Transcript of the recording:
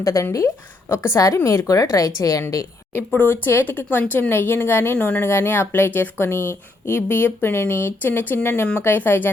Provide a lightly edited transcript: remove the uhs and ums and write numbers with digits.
ఉంటుందండి. ఒకసారి మీరు కూడా ట్రై చేయండి. ఇప్పుడు చేతికి కొంచెం నెయ్యిని కానీ నూనెను కానీ అప్లై చేసుకొని ఈ బియ్యం పిండిని చిన్న చిన్న నిమ్మకాయ సైజ్.